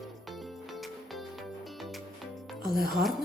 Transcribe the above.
Але гарно.